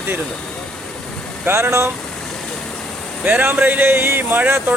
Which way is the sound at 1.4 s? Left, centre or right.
Right.